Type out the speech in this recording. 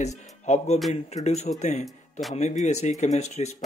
Hobgoblin introduce होते हैं तो हमें भी वैसे ही केमिस्ट्री।